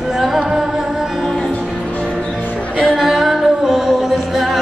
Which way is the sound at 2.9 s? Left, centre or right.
Centre.